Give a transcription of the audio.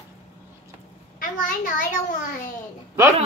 I want another one. That's